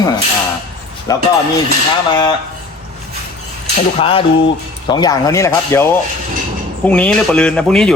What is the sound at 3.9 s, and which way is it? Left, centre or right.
Speech, centre.